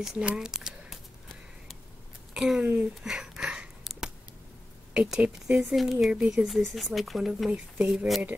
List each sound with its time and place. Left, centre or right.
0.0 s speech: centre
2.3 s speech: centre
2.6 s speech: right
3.0 s a sound: centre
4.9 s speech: centre